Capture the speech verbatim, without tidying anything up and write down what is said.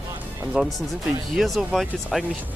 Ansonsten sind wir hier soweit jetzt eigentlich